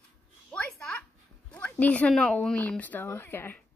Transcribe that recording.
What is that? These are not all memes though, okay.